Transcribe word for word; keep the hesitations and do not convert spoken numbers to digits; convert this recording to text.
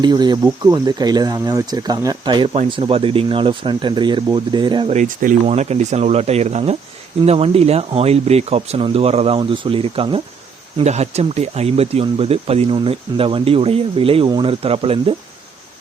வண்டியுடைய புக்கு வந்து கையில் தாங்க வச்சுருக்காங்க. Tyre பாயிண்ட்ஸ்னு பார்த்துக்கிட்டிங்கனாலும் front and rear both tyre average தெளிவான கண்டிஷனில் உள்ள டயர் தாங்க. இந்த வண்டியில் oil break option வந்து வர்றதா வந்து சொல்லியிருக்காங்க. இந்த ஹெச்எம்டி ஐம்பத்தி ஒன்பது பதினொன்று இந்த வண்டியுடைய விலை ஓனர் தரப்புலேருந்து.